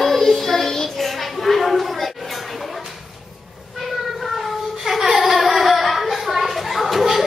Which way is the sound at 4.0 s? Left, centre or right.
Centre.